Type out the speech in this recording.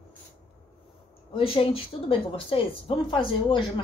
Oi, gente, tudo bem com vocês? Vamos fazer hoje uma